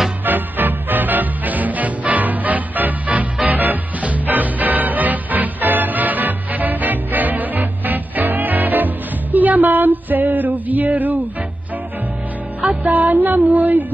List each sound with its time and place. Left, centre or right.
0.2 s music: right
12.8 s music: right